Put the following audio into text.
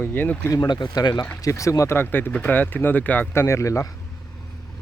ಏನು ಕ್ಲೀನ್ ಮಾಡೋಕ್ಕಾಗ್ತಾ ಇಲ್ಲ. ಚಿಪ್ಸಿಗೆ ಮಾತ್ರ ಆಗ್ತಾಯಿತ್ತು, ಬಿಟ್ಟರೆ ತಿನ್ನೋದಕ್ಕೆ ಆಗ್ತಾನೆ ಇರಲಿಲ್ಲ.